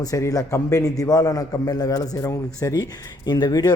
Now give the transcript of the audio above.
சரி, இல்லை கம்பெனி திவாலான கம்பெனியில் வேலை செய்கிறவங்களுக்கு சரி, இந்த வீடியோ.